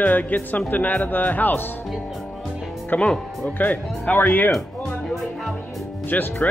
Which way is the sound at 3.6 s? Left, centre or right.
Left.